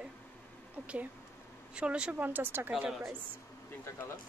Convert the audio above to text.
ওকে, 1650 টাকা এটার প্রাইস। তিনটা কালার।